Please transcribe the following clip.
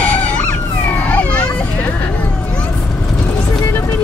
Yeah. There's a little bitty.